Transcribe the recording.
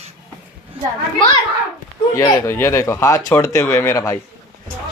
ये देखो, ये देखो, हाथ छोड़ते हुए मेरा भाई।